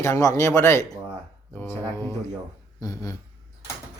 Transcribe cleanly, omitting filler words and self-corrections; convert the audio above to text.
ข้างนอกแง่บ่ได้ บ่ โอ้ สลักมีตัวเดียว อืม